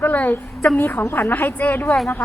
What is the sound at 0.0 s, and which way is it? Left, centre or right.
A woman's voice, left.